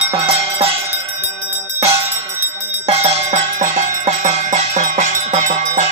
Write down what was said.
(no speech)